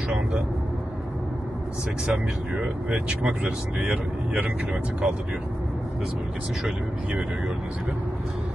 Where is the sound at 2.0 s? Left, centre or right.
Centre.